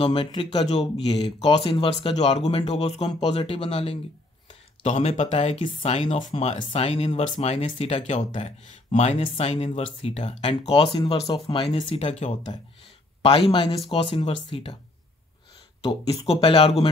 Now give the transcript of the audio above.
Trigonometric का जो ये कॉस इनवर्स का जो आर्गूमेंट होगा उसको हम पॉजिटिव बना लेंगे। तो हमें पता है कि sine inverse minus theta क्या होता है, minus sine inverse theta, and cos inverse of minus theta क्या होता है, pi minus cos inverse theta. तो इसको पहले आर्गूमेंट।